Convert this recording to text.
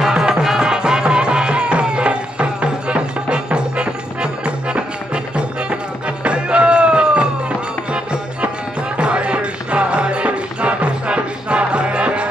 Hare Krishna, Hare Krishna, Krishna Krishna, Hare.